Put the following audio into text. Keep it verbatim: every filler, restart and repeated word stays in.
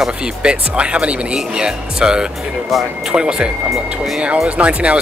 Up a few bits. I haven't even eaten yet, so twenty, what's it? I'm like twenty hours, nineteen hours.